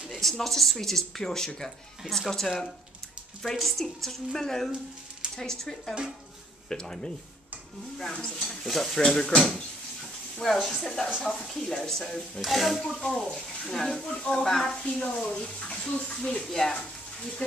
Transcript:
It's not as sweet as pure sugar. It's got a very distinct sort of mellow taste to it. Bit like me. Grams. Is that 300 grams? Well, she said that was half a kilo, so. Okay. I don't put all. No, If you put all half kilo, it's too sweet. Yeah. It's